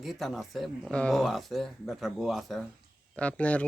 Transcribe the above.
গীতান আছে, বউ আছে, বেটার বউ আছে। আপনার।